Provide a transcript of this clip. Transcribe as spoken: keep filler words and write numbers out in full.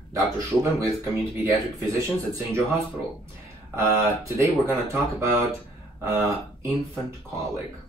Doctor Shubin with Community Pediatric Physicians at Saint Joe Hospital. Uh, today we're gonna talk about uh, infant colic.